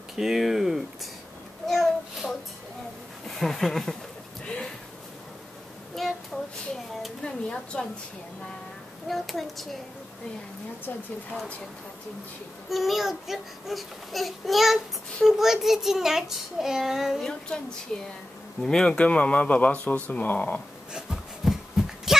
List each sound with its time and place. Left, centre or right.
0.2 s a child's voice: centre
1.7 s a sound: centre
3.3 s speech: centre
5.9 s child singing: centre
7.2 s a woman's voice: centre
9.0 s a child's voice: centre
12.6 s a child's voice: centre
17.3 s a woman's voice: centre
20.9 s a sound: centre